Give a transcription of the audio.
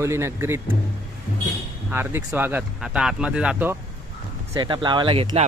नगरीत हार्दिक स्वागत. आता आतमध्ये जातो, सेटअप लावायला घेतला.